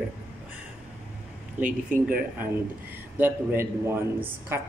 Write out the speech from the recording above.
Ladyfinger and that red one's cut.